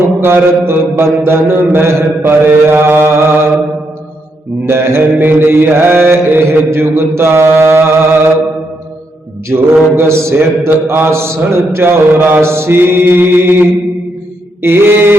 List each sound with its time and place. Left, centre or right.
0.2 s a man's voice: right
4.6 s a man's voice: right
9.5 s mantra: right
9.9 s a man's voice: right